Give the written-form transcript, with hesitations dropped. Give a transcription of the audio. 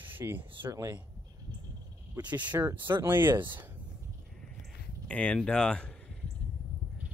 Which she certainly is. And